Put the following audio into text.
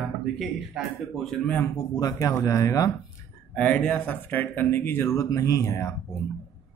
देखिए इस टाइप के क्वेश्चन में हमको पूरा क्या हो जाएगा, ऐड या सब्सट्रैक्ट करने की ज़रूरत नहीं है आपको।